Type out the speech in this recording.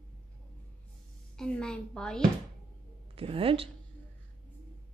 And my body. Good.